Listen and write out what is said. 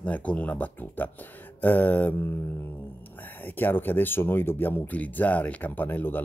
con una battuta. È chiaro che adesso noi dobbiamo utilizzare il campanello.